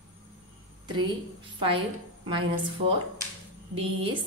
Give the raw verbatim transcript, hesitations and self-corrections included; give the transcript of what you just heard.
three, five, minus four. B is.